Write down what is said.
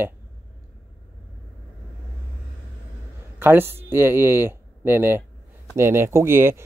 예, 예, 예. 네네. 네네. 거기에.